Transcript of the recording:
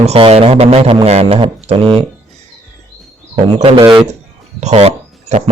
คอยนะครับ มันไม่ทำงานนะครับ ตัวนี้ ผมก็เลย ถอดกลับ